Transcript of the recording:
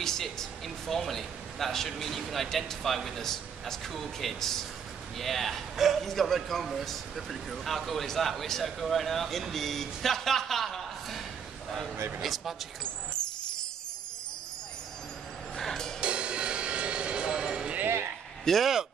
We sit informally. That should mean you can identify with us as cool kids. Yeah. He's got red Converse. They're pretty cool. How cool is that? We're so cool right now. Indeed. Maybe not. It's magical. Yeah. Yeah.